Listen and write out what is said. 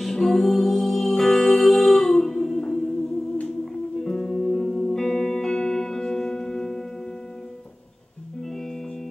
Ooh.